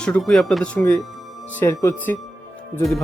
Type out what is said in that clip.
সেটুকুই আপনাদের সঙ্গে শেয়ার করছি। যদি